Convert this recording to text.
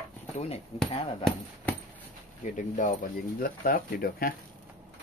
Túi này cũng khá là rộng, vừa đựng đồ và đựng laptop thì được ha.